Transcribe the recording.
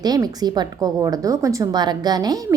Mixie పట్టుకోకూడదు, కొంచెం బరగ్గానే.